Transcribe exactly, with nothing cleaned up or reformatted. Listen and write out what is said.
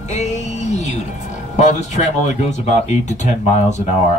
Beautiful. Well, this tram only goes about eight to ten miles an hour.